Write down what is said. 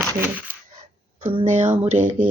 분내어 무리에게.